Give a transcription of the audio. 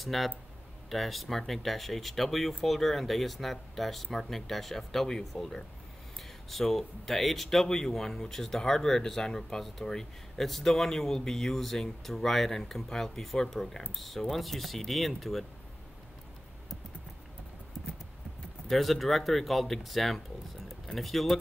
ESnet-SmartNIC-HW folder and the ESnet-SmartNIC-FW folder. So the HW one, which is the hardware design repository, it's the one you will be using to write and compile P4 programs. So once you cd into it, there's a directory called examples in it. And if you look